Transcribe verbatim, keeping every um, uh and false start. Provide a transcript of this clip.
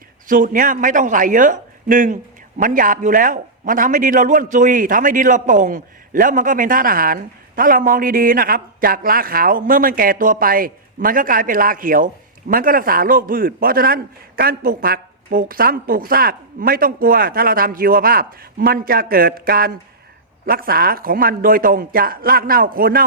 สูตรเนี้ยไม่ต้องใส่เยอะหนึ่งมันหยาบอยู่แล้ว มันทำให้ดินเราร่วนซุยทำให้ดินเราโปร่ง แล้วมันก็เป็นธาตุอาหาร ถ้าเรามองดีๆนะครับ จากลาขาวเมื่อมันแก่ตัวไป มันก็กลายเป็นลาเขียว มันก็รักษาโรคพืช เพราะฉะนั้นการปลูกผักปลูกซ้ำปลูกซากไม่ต้องกลัว ถ้าเราทำชีวภาพ มันจะเกิดการ รักษาของมันโดยตรงจะรากเน่าโคนเน่า